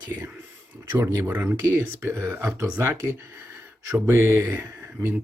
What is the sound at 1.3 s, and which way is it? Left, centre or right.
Speech, right.